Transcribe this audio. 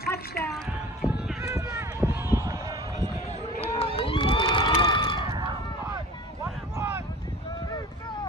Touchdown.